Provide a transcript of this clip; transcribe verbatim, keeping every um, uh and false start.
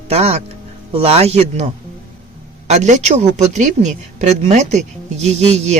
Так, лагідно. А для чого потрібні предмети гігієни?